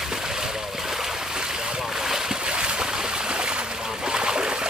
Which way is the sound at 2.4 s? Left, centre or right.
Right.